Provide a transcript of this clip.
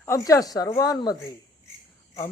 आमच्या सर्वांमध्ये.